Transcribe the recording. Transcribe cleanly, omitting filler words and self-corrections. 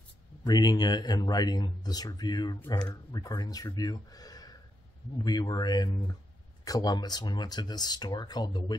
Reading it and writing this review, or recording this review, we were in Columbus. We went to this store called the